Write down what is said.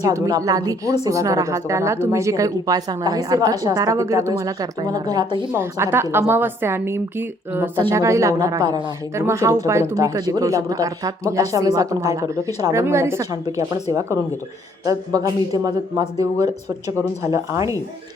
तुम्ही लादी पुसणार आहात त्याला तुम्ही जे काही उपाय सांगणार आहे, अर्थात उतारा वगैरे तुम्हाला करता येणार नाही. घरातही मांसाहार आता अमावस्या नेमकी संध्याकाळी लागणार आहे, तर मग हा उपाय तुम्ही कधी करू शकता? अर्थात मग अशा वेळेस आपण काय करतो की श्रावण रविवारी छानपैकी आपण सेवा करून घेतो. तर बघा, मी इथे माझं माझं देवघर स्वच्छ करून झालं आणि.